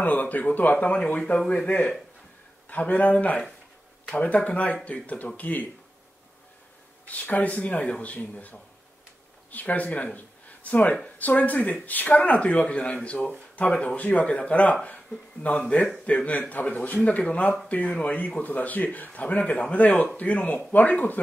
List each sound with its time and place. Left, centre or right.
0.0 s speech: left
2.7 s speech: left
7.1 s speech: left
10.1 s a sound: left
11.1 s speech: left